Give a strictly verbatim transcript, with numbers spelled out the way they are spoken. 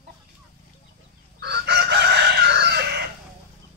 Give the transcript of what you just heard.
(no speech)